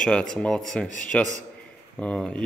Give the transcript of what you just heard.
Получается, молодцы. Сейчас.